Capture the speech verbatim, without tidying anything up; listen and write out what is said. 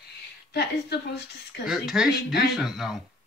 That is the most disgusting It tastes thing I've decent though.